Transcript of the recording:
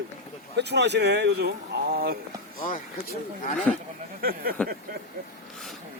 회춘하시네 요즘. 아, 회춘 안 해.